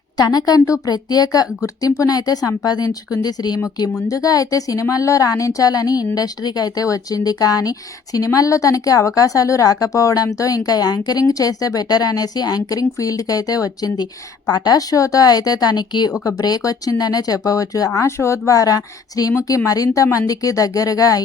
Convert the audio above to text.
తనకంటూ ప్రత్యేక గుర్తింపునైతే సంపాదించుకుంది శ్రీముఖి. ముందుగా అయితే సినిమాల్లో రాణించాలని ఇండస్ట్రీకి అయితే వచ్చింది. కానీ సినిమాల్లో తనకి అవకాశాలు రాకపోవడంతో ఇంకా యాంకరింగ్ చేస్తే బెటర్ అనేసి యాంకరింగ్ ఫీల్డ్కి అయితే వచ్చింది. పటాస్ షోతో అయితే తనకి ఒక బ్రేక్ వచ్చిందనే చెప్పవచ్చు. ఆ షో ద్వారా శ్రీముఖి మరింత మందికి దగ్గరగా.